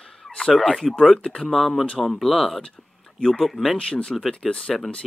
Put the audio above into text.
So if you broke the commandment on blood, your book mentions Leviticus 17.